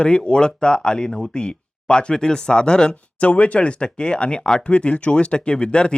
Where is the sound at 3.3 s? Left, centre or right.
Left.